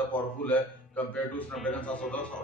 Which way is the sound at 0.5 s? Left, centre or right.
Left.